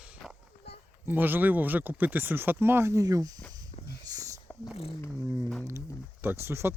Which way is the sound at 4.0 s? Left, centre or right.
Right.